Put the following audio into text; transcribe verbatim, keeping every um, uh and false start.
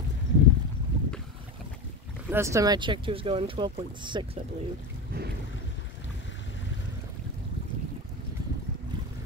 Last time I checked, he was going twelve point six, I believe.